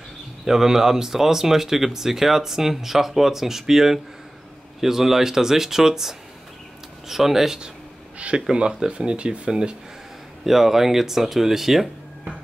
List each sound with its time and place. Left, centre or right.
0.5 s speech: centre
10.4 s speech: centre